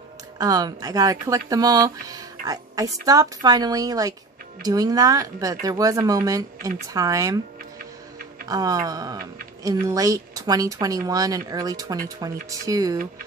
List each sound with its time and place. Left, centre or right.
0.4 s speech: centre
8.5 s speech: centre